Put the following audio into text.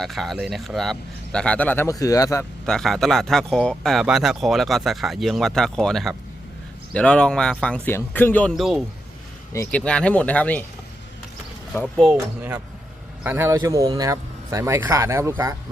าขาเลยนะครับ สาขาตลาดท่ามะเขือสาขาตลาดท่าคอบ้านท่าคอแล้วก็สาขาเยื้องวัดท่าคอนะครับ เดี๋ยวเราลองมาฟังเสียงเครื่องยนต์ดู นี่เก็บงานให้หมดนะครับนี่ ฝากระโปรงนะครับ1,500 ชั่วโมงนะครับ สายไม้ขาดนะครับลูกค้า